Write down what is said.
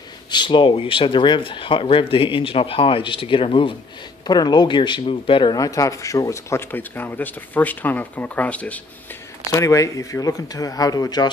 Slow. You said to rev the engine up high just to get her moving. You put her in low gear, she moved better, and I thought for sure it was the clutch plates gone, but that's the first time I've come across this. So anyway, if you're looking to how to adjust